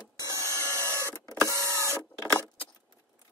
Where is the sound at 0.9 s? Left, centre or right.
Left.